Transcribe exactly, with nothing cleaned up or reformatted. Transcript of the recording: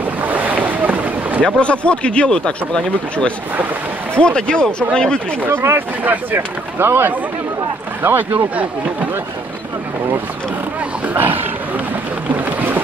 Я просто фотки делаю так, чтобы она не выключилась. Фото делаю, чтобы она не выключилась. Давай. Давайте руку, руку, руку. Давайте.